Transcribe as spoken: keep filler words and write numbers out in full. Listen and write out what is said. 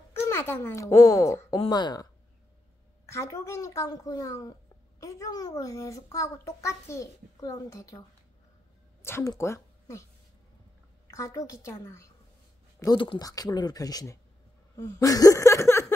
끔하잖아요. 어, 엄마야. 가족이니까 그냥 해주는 거 계속하고 똑같이 그러면 되죠. 참을 거야? 네. 가족이잖아요. 너도 그럼 바퀴벌레로 변신해. 응.